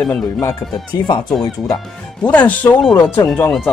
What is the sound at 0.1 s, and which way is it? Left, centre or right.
Speech, left.